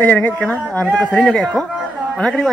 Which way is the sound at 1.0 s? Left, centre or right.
Centre.